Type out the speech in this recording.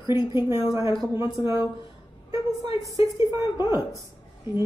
Pretty pink nails I had a couple months ago. It was like 65 bucks.